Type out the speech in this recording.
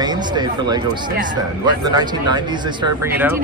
Mainstay for Lego since then. What, in the 1990s they started bringing it out?